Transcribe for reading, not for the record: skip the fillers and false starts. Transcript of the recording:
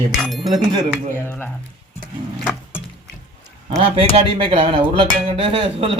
விழுந்துரும். ஆனால் பேக்காட்டியும் பேக்கலாம் வேணாம், உருளைக்கிழங்குன்னு சொல்ல.